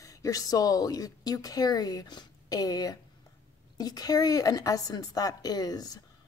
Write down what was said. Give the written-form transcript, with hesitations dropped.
Your soul, you carry an essence that is